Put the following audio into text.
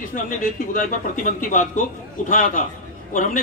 जिसमें हमने रेत की खुदाई पर प्रतिबंध की बात को उठाया था और हमने।